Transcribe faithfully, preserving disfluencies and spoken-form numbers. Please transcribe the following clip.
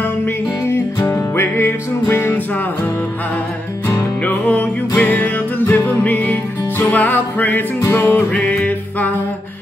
Me, the waves and winds are high. I know you will deliver me, so I'll praise and glorify.